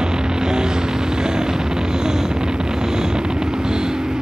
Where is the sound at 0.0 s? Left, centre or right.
Centre.